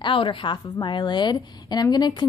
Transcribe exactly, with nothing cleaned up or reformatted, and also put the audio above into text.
outer half of my lid, and I'm gonna